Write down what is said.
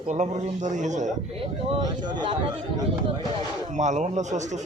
कोल्हापूरतून तर हेच आहे. मालवणला स्वस्त.